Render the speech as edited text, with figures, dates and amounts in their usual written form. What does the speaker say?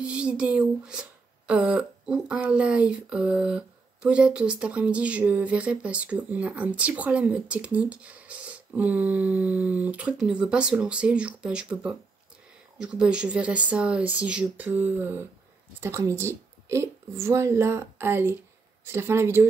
Vidéo ou un live, peut-être cet après-midi je verrai parce qu'on a un petit problème technique. Mon truc ne veut pas se lancer, du coup bah, je peux pas. Du coup bah, je verrai ça si je peux cet après-midi. Et voilà, allez, c'est la fin de la vidéo.